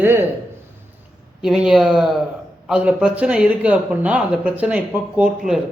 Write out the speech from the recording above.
இவங்க அதில் பிரச்சனை இருக்குது அப்படின்னா அந்த பிரச்சனை இப்போ கோர்ட்டில் இருக்குது.